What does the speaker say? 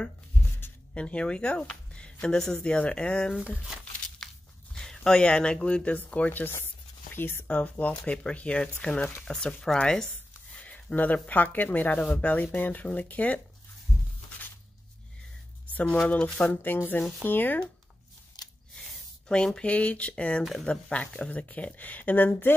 And here we go. And this is the other end. Oh yeah, and I glued this gorgeous piece of wallpaper here. It's kind of a surprise. Another pocket made out of a belly band from the kit. Some more little fun things in here. Plain page and the back of the kit. And then